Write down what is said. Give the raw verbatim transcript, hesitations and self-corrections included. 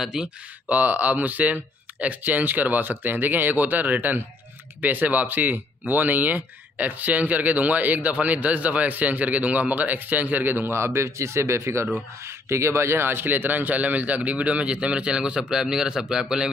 आती, आप मुझसे एक्सचेंज करवा सकते हैं। देखें, एक होता है रिटर्न, पैसे वापसी, वो नहीं है, एक्सचेंज करके दूंगा, एक दफ़ा नहीं दस दफ़ा एक्सचेंज करके दूंगा, मगर एक्सचेंज करके दूंगा। आप इस चीज़ से बेफिक्र रहो, ठीक है भाईजान। आज के लिए इतना, इंशाल्लाह मिलता है अगली वीडियो में। जितने मेरे चैनल को सब्सक्राइब नहीं करा सब्सक्राइब कर लें।